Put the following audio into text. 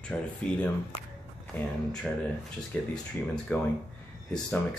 Try to feed him and try to just get these treatments going. His stomach.